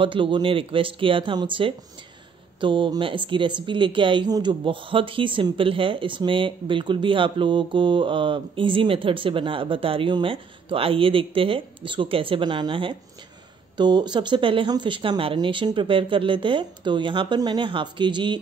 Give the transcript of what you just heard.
बहुत लोगों ने रिक्वेस्ट किया था मुझसे, तो मैं इसकी रेसिपी लेके आई हूँ जो बहुत ही सिंपल है। इसमें बिल्कुल भी आप लोगों को इजी मेथड से बता रही हूँ मैं। तो आइए देखते हैं इसको कैसे बनाना है। तो सबसे पहले हम फ़िश का मैरिनेशन प्रिपेयर कर लेते हैं। तो यहाँ पर मैंने हाफ KG।